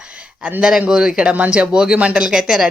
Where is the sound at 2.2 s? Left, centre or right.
Centre.